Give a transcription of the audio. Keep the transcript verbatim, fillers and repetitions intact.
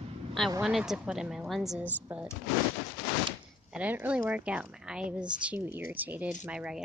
I wanted to put in my lenses, but it didn't really work out. My eye was too irritated, my right